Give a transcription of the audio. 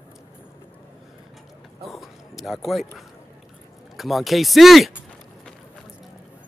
Not quite. Come on, Casey!